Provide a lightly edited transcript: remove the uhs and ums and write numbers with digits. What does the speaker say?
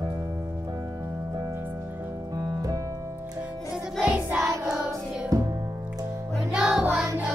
There's a place I go to where no one knows.